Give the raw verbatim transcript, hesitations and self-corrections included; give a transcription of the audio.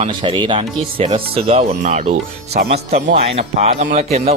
మన శరీరానికి శిరస్సుగా ఉన్నాడు. సమస్తము ఆయన పాదముల కింద.